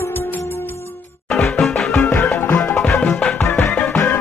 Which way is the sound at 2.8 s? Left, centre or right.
Centre.